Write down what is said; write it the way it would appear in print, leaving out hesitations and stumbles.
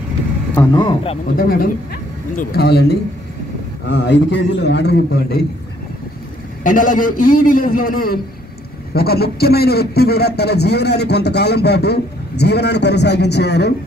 No వద్దా madam? కావాలండి. 5 కేజీలు ఆర్డర్ చెప్పండి. అండ్ అలాగే ఈ విలేజ్ లోని ఒక ముఖ్యమైన వ్యక్తి కూడా తన జీవనాన్ని కొంతకాలం పాటు జీవనాన్ని కొనసాగించారు.